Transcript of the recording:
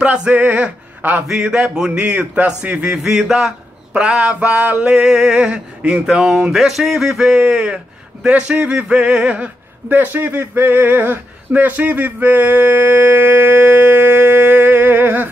Prazer. A vida é bonita se vivida pra valer. Então deixe viver, deixe viver, deixe viver, deixe viver.